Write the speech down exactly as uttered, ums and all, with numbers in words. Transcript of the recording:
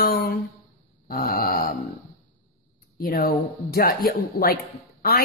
Um, you know, like I.